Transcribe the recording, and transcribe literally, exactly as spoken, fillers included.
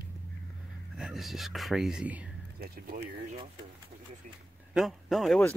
That is just crazy. Did that just blow your ears off, or was it iffy? No, no, it was.